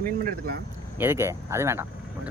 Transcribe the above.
மீன் மட்டும் எடுத்துக்கலாம். எதுக்கு? அது வேண்டாம்.